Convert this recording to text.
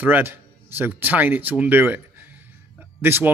thread, so tighten it to undo it. This one.